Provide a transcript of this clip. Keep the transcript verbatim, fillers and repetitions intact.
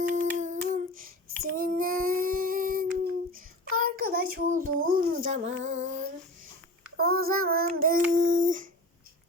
Seninle arkadaş olduğum zaman o zamandı.